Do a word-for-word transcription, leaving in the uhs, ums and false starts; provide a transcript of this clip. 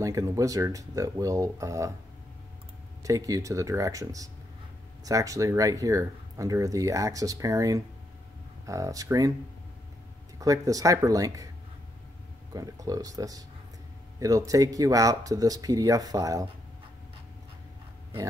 Link in the wizard that will uh, take you to the directions. It's actually right here under the axis pairing uh, screen. If you click this hyperlink, I'm going to close this, it'll take you out to this P D F file.